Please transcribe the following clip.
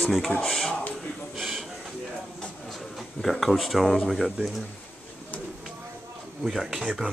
Sneak it. Shh. Shh. We got Coach Jones. We got Dan. We got camping on.